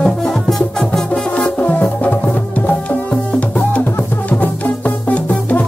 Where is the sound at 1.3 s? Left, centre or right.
Left.